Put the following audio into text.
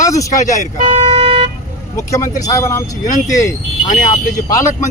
दुष्काळ जाहीर करा. मुख्यमंत्री साहेबांना आमची विनंती आहे आणि आपले जे पालकमंत्री.